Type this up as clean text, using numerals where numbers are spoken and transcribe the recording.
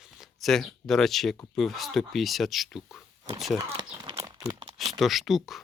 Це, до речі, я купив 150 штук. Оце тут 100 штук.